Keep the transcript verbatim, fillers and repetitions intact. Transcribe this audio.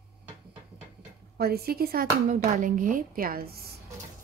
और इसी के साथ हम लोग डालेंगे प्याज।